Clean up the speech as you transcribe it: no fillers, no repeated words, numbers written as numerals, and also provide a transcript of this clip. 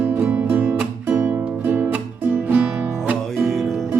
Ayrılık.